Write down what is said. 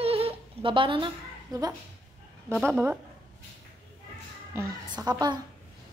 Baba na na. Baba. Baba, baba. Saka pa.